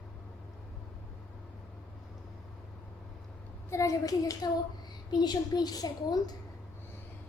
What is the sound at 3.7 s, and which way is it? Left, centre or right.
Speech, left.